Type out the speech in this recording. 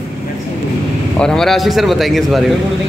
और हमारे आशिक सर बताएंगे इस बारे में।